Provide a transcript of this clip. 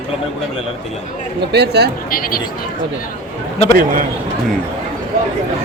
உங்களை மாதிரி கூட எல்லாரும் தெரியும். உங்கள் பேர் சார்? ஓகே. என்ன தெரியுமா? ம்.